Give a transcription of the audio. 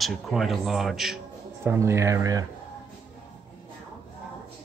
To quite a large family area.